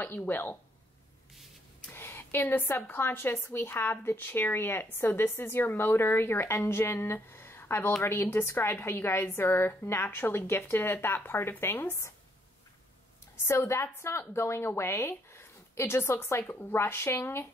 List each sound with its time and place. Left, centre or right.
0.0 s speech: left
1.9 s a woman's voice: left
13.5 s a woman's voice: left